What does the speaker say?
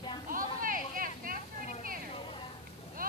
All the way. Yes, now turn and canter. Go.